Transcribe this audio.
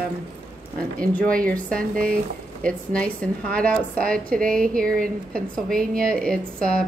Enjoy your Sunday. It's nice and hot outside today here in Pennsylvania. It's